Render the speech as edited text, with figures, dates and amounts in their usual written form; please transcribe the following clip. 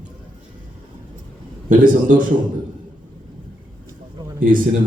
വലിയ സന്തോഷമുണ്ട് ഈ സിനിമ.